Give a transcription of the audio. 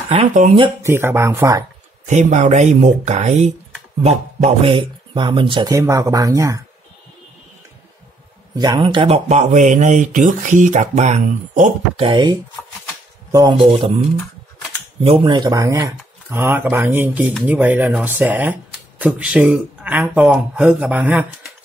An toàn nhất thì các bạn phải thêm vào đây một cái bọc bảo vệ, và mình sẽ thêm vào các bạn nha. Gắn cái bọc bảo vệ này trước khi các bạn ốp cái toàn bộ tấm nhôm này các bạn nha. Đó, các bạn nhìn kỹ như vậy là nó sẽ thực sự an toàn hơn các bạn ha.